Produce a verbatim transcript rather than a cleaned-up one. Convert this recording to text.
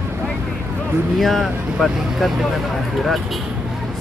Dunia dibandingkan dengan akhirat.